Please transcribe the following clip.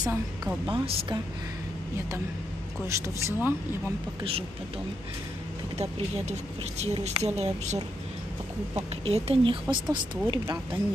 Колбаска. Я там кое-что взяла, я вам покажу потом, когда приеду в квартиру, сделаю обзор покупок. И это не хвастовство, ребята,